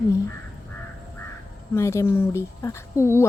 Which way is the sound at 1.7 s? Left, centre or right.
Centre.